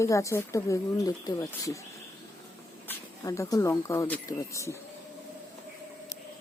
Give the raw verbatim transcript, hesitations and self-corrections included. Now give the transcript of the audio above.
গাছে একটা বেগুন দেখতে পাচ্ছি, আর দেখো লঙ্কাও দেখতে পাচ্ছি।